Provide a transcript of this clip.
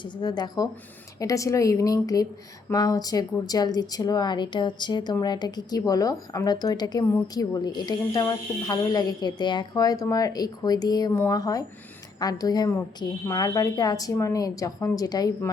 তো দেখো, এটা ছিল ইভিনিং ক্লিপ। মা হচ্ছে গুড় জাল দিচ্ছিলো। আর এটা হচ্ছে, তোমরা এটাকে কি বলো? আমরা তো এটাকে মুরখি বলি। এটা কিন্তু আমার খুব ভালোই লাগে খেতে। এক হয় তোমার এই খই দিয়ে মোয়া হয়, আর দুই হয় মুরখি। মার বাড়িতে আছি মানে যখন যেটাই।